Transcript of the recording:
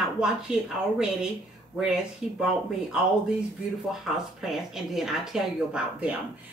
Watch it already, whereas he bought me all these beautiful houseplants and then I tell you about them.